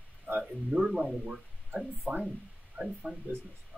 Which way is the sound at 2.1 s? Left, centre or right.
Right.